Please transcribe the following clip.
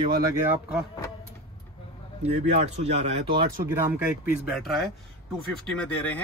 ये वाला गया आपका, ये भी 800 जा रहा है, तो 800 ग्राम का एक पीस बैठ रहा है, 250 में दे रहे हैं।